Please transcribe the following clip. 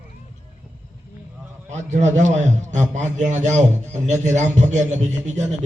પાંચ જણા જાઓ અહીંયા. આ પાંચ જણા જાઓ અને ત્યાંથી રામ ફગે એટલે પછી બીજાને.